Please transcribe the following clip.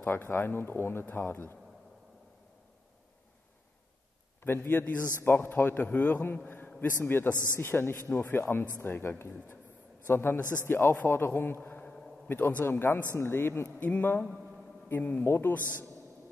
Rein und ohne Tadel. Wenn wir dieses Wort heute hören, wissen wir, dass es sicher nicht nur für Amtsträger gilt, sondern es ist die Aufforderung, mit unserem ganzen Leben immer im Modus